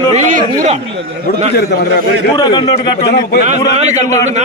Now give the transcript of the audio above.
ಪೂರ. ಪೂರ ಕಂಡೋಡು ಕಟ್ಟೊಂದು. ನಾಲ್ ಕಂಡೋಡು.